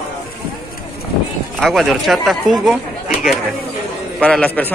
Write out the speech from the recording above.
Agua de horchata, jugo y Gerber. Para las personas.